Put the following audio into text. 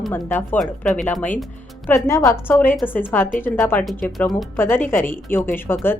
मंदा फड, प्रमिला मैंद, प्रज्ञा वाकचौरे तसेच भारतीय जनता पार्टीचे प्रमुख पदाधिकारी योगेश भगत.